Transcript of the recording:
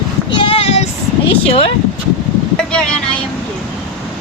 Yes! Are you sure? There and I am here.